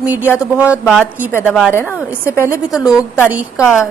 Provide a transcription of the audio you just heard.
Media तो बहुत बाद की पैदावार है ना, इससे पहले भी तो लोग तारीख का।